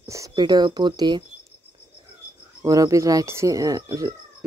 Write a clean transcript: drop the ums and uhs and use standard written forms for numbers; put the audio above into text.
Speed up होती है। और अभी राइट से।